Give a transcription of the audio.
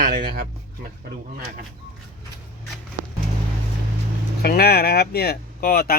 เลยนะครับ มาดูข้างหน้ากัน ข้างหน้านะครับเนี่ยก็ตาม